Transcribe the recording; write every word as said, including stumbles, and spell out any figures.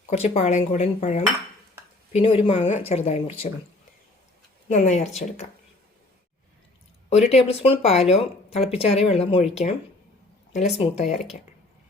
കുറച്ച് പാളയംകോടൻ പഴം, പിന്നെ ഒരു മാങ്ങ ചെറുതായി മുറിച്ചതും നന്നായി അരച്ചെടുക്കാം. ഒരു ടേബിൾ സ്പൂൺ പാലോ തിളപ്പിച്ചാറിയ വെള്ളമോ ഒഴിക്കാം. നല്ല സ്മൂത്തായി അരയ്ക്കാം.